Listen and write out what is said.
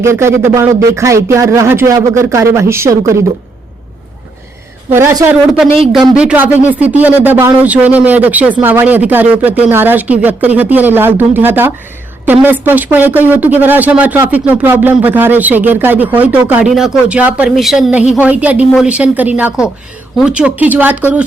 ગેરકાયદે દબાણો દેખાય ત્યાં રાહ જોયા વગર કાર્યવાહી શરૂ કરી દો. વરાછા રોડ પરની ગંભીર ટ્રાફિકની સ્થિતિ અને દબાણો જોઈને મેયર દક્ષેશ માવાણી અધિકારીઓ પ્રત્યે નારાજગી વ્યક્ત કરી હતી અને લાલધૂમ થયા હતા. તેમણે સ્પષ્ટપણે કહ્યું હતું કે વરાછામાં ટ્રાફિકનો પ્રોબ્લેમ વધારે છે. ગેરકાયદે હોય તો કાઢી નાખો, જ્યાં પરમિશન નહીં હોય ત્યાં ડિમોલિશન કરી નાખો. હું ચોખ્ખી જ વાત કરું.